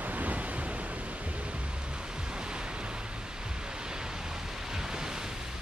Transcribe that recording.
(no speech)